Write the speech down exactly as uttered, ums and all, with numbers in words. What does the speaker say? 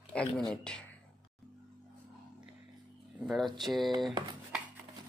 এক মিনিট, বেরোচ্ছে।